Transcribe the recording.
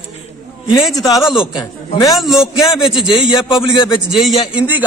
इ'नेंगी जिताए दा लोकें। में लोकें बिच जाइयै, पब्लिक दे बिच जाइयै इं'दी।